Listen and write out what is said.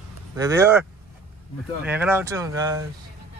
There they are. What's up? Hanging out, chilling, guys.